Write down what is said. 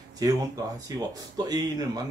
재혼도 하시고 또 애인을